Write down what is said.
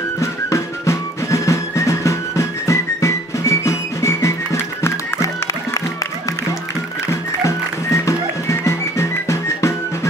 (no speech)